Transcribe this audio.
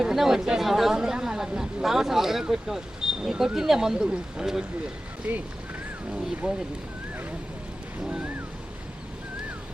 ఈ కొట్టిందే మందు ఈ బోధలు.